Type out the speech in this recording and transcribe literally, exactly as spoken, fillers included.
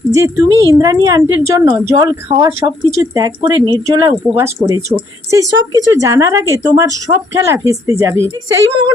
যে তুমি ইন্দ্রাণী আন্টির জন্য জল খাওয়া সব কিছু ত্যাগ করে নির্জলা উপবাস করেছো, সেই সব কিছু জানার আগে তোমার সব খেলা ভেস্তে যাবে। সেই মুহূর্তে।